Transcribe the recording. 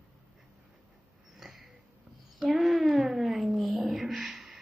Yani.